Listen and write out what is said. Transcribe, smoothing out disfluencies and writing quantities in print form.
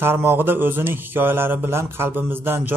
Tarmog'ida o'zining hikoyalari bilan qalbimizdan joy.